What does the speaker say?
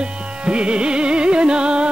(no speech)